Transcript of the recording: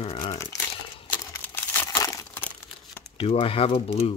All right. Do I have a blue?